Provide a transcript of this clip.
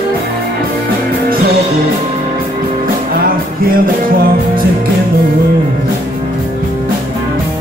Trouble, I hear the clock tick in the room.